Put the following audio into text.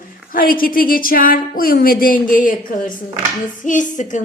Harekete geçer, uyum ve dengeyi yakalarsınız. Hiç sıkıntı.